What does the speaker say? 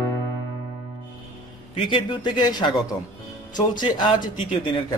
Cricket view থেকে স্বাগতম। চলছে আজ তৃতীয় দিনের খেলা।